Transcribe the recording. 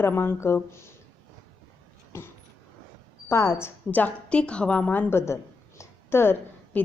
क्रमांक 5, जागतिक हवामान बदल. तर.